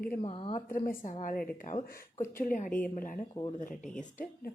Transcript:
മാത്രമേ സവാള എടുക്കാവൂ. കൊച്ചുള്ളി ആഡ് ചെയ്യുമ്പോഴാണ് കൂടുതൽ ടേസ്റ്റ്. പിന്നെ.